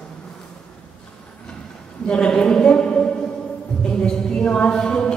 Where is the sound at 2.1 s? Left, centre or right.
Centre.